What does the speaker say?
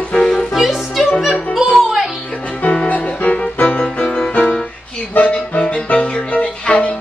You stupid boy! He wouldn't even be here if it hadn't.